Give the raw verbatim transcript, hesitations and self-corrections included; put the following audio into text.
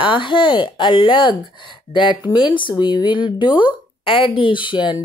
है अलग. That means we will do addition.